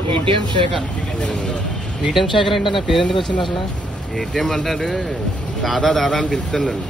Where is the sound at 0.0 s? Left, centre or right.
Centre.